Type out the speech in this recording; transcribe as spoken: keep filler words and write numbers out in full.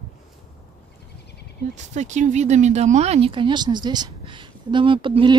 И вот с такими видами дома, они, конечно, здесь, я думаю, под миллион.